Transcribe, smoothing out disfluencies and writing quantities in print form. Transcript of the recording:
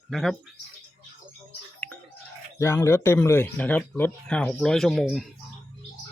นะครับ ยางเหลือเต็มเลยนะครับรถ500-600 ชั่วโมง